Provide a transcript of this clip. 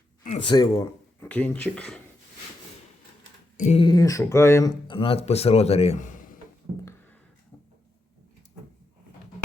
Це його кінчик. І шукаємо надпис Ротарі.